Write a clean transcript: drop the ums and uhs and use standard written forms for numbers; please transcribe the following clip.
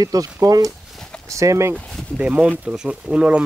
Con semen de Montrose, uno de los